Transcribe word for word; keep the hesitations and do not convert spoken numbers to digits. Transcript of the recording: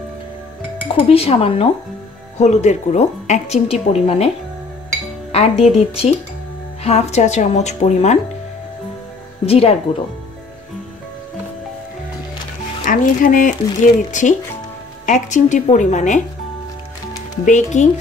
খুবই সামান্য হলুদের গুঁড়ো এক চিমটি পরিমাণে, আর দিয়ে দিচ্ছি হাফ চা চামচ পরিমাণ জিরার গুঁড়ো। আমি এখানে দিয়ে দিচ্ছি এক চিমটি পরিমাণে বেকিং।